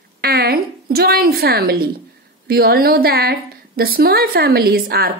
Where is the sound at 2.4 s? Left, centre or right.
Right.